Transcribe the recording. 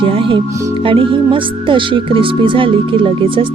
आहे आणि ही मस्त अशी क्रिस्पी झाली की लगेचच.